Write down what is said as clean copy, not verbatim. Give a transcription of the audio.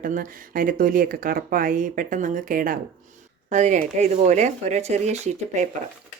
പെട്ടെന്ന് അതിന്റെ തൊലിയൊക്കെ കറുപ്പായി പെട്ടെന്ന് അങ്ങ് കേടാവും. അതിനായിട്ട് ഇതുപോലെ ഓരോ ചെറിയ ഷീറ്റ് പേപ്പർ.